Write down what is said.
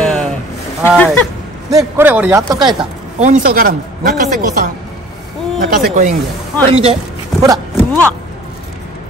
はい。で、これ俺やっと買えた。大西絡み中瀬古さん。中世古園芸。これ見て。ほら。うわ。